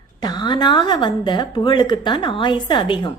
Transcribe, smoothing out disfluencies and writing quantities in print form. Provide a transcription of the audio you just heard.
தானாக வந்த புகழுக்குத்தான் ஆயுசு அதிகம்.